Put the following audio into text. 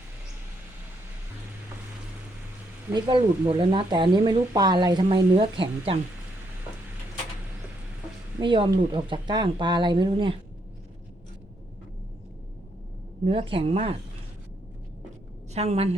นี่ก็หลุดหมดแล้วนะ แต่อันนี้ไม่รู้ปลาอะไรทำไมเนื้อแข็งจัง ไม่ยอมหลุดออกจากก้างปลาอะไรไม่รู้เนี่ย เนื้อแข็งมาก ช่างมัน